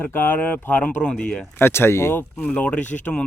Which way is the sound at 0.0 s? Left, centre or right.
Left.